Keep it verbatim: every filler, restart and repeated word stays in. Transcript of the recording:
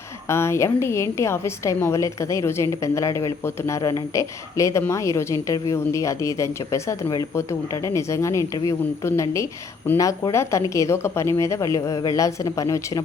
ఏమండి ఏంటి office time అవ్వలేదు కదా, ఈరోజు ఏంటి పెందలాడి వెళ్ళిపోతున్నారు అని అంటే, లేదమ్మా ఈరోజు ఇంటర్వ్యూ ఉంది అది ఇది అని చెప్పేసి అతను వెళ్ళిపోతూ ఉంటాడు. నిజంగానే ఇంటర్వ్యూ ఉంటుందండి, ఉన్నా కూడా తనకి ఏదో ఒక పని మీద వెళ్ళ వెళ్ళాల్సిన పని వచ్చినప్పుడు.